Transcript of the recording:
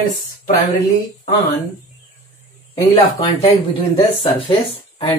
Primarily on angle of contact between the surface and